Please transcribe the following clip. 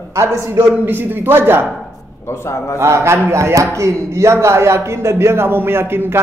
Ada si Don di situ, itu aja. Nggak usah, nggak usah. Ah, kan nggak yakin, dia nggak yakin dan dia nggak mau meyakinkan.